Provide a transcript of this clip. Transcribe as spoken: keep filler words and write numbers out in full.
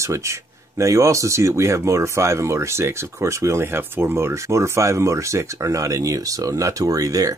Switch. Now you also see that we have motor five and motor six. Of course, we only have four motors. Motor five and motor six are not in use, so not to worry there.